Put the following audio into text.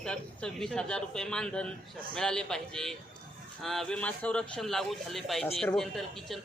26,000 रुपये मानधन मिळाले पाहिजे, विमा संरक्षण लागू झाले पाहिजे, सेंट्रल किचन.